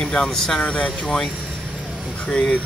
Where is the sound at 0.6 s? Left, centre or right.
Left.